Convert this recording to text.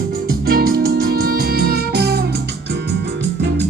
(no speech)